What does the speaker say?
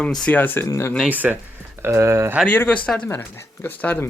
Siyaset neyse. Her yeri gösterdim herhalde. Gösterdim.